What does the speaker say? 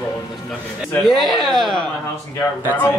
Yeah! My house and Garrett. That's